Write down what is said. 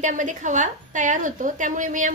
त्यामध्ये खवा तयार होतो. त्यामुळे मी या